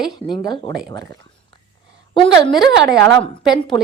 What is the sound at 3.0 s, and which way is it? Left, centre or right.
Speech, centre.